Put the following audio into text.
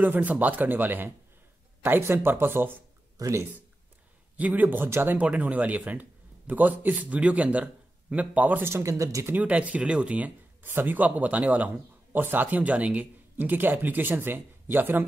Friends हम बात करने वाले हैं types and purpose of relays. ये वीडियो बहुत ज़्यादा इंपॉर्टेंट होने वाली है फ्रेंड, because इस वीडियो के अंदर मैं पावर सिस्टम के अंदर जितनी भी टाइप्स की रिले होती हैं सभी को आपको बताने वाला हूं, और साथ ही हम जानेंगे इनके क्या एप्लीकेशंस हैं या फिर हम।